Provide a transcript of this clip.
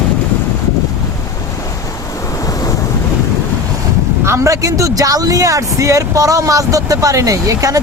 আমরা কিন্তু জাল নিয়ে আসছি, এরপরও মাছ ধরতে পারি নাই। এখানে।